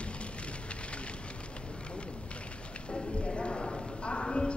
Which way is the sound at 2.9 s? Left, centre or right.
Left.